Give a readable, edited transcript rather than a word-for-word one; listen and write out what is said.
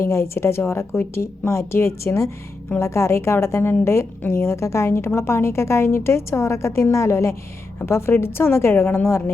കഴിച്ചിട്ട് ചോറൊക്കെ ഊറ്റി മാറ്റി വെച്ചിന്ന്. നമ്മളെ കറിയൊക്കെ അവിടെ തന്നെ ഉണ്ട്. ഇനി ഇതൊക്കെ കഴിഞ്ഞിട്ട് നമ്മളെ പണിയൊക്കെ കഴിഞ്ഞിട്ട് ചോറൊക്കെ തിന്നാലോ അല്ലേ. അപ്പോൾ ഫ്രിഡ്ജൊന്ന് കഴുകണം എന്ന് പറഞ്ഞു.